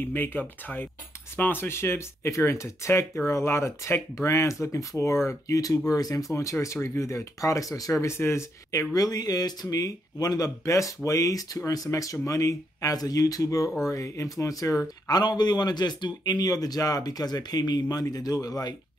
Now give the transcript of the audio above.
Makeup type sponsorships. If you're into tech, there are a lot of tech brands looking for YouTubers, influencers to review their products or services. It really is, to me, one of the best ways to earn some extra money as a YouTuber or an influencer. I don't really want to just do any other job because they pay me money to do it. Like,